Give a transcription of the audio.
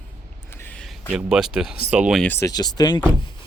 Як бачите, в салоні все чистенько.